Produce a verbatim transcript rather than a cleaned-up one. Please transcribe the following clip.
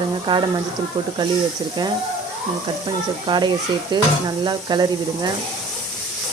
காடை மஞ்சத்தூள் போட்டு கழுவி வச்சுருக்கேன். கட் பண்ணி வச்ச காடையை சேர்த்து நல்லா கிளறி விடுங்க.